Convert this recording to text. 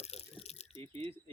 ఈ